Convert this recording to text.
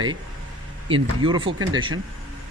In beautiful condition.